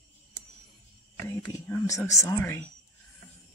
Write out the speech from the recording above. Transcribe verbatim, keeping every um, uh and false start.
Baby, I'm so sorry.